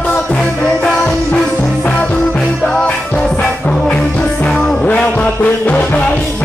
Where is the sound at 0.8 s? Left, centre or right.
Centre.